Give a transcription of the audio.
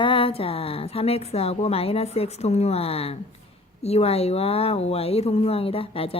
자, 3x하고 마이너스 x 동류항, 2y와 5y 동류항이다. 맞아.